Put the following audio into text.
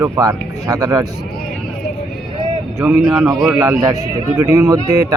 Park সাদা জার্সিতে, যমুনানগর লাল জার্সিতে। দুটো টিমের মধ্যে।